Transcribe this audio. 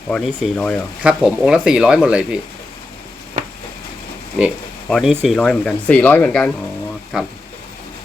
อ๋อนี่400เหรอ ครับผมองค์ละ400หมดเลยพี่ นี่ อ๋อนี่400เหมือนกัน 400เหมือนกัน อ๋อ ครับ